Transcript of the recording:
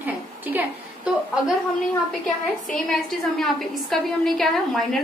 है, ठीक है। तो अगर हमने यहाँ पे क्या है same as it is हम यहाँ पे इसका भी हमने क्या है माइनर।